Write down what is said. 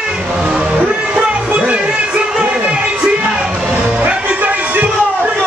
Green Rock, put your hands up right now, ATL. Happy Thanksgiving.